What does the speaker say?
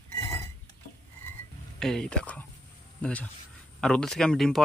এই দেখো, দেখেছো? আর ওদের থেকে আমি ডিম পাওয়ার।